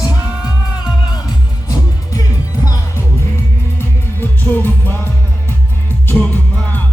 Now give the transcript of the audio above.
사랑 후끈 타오르고 조금만 조금만.